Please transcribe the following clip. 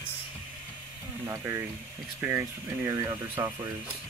I'm not very experienced with any of the other softwares.